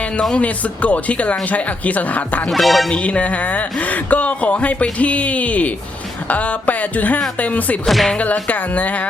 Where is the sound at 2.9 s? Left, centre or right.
Left.